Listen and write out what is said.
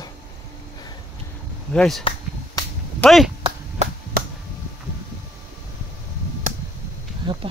Guys, high.